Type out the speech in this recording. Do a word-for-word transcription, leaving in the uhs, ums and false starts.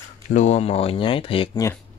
Lua mồi nháy thiệt nha.